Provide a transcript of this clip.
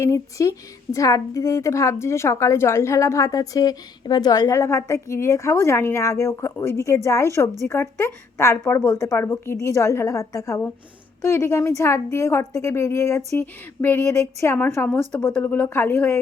নিচ্ছি। ঝাড় দিতে দিতে ভাবছি যে সকালে জল ঢালা ভাত আছে, এবার জল ঢালা ভাতটা কী দিয়ে খাবো জানি না, আগে ওইদিকে যাই সবজি কাটতে, তারপর বলতে পারবো কী দিয়ে জল ঢালা ভাতটা খাবো। তো এদিকে আমি ঝাড় দিয়ে ঘর থেকে বেরিয়ে গেছি। বেরিয়ে দেখছি আমার সমস্ত বোতলগুলো খালি হয়ে।